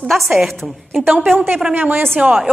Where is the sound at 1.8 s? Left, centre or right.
Right.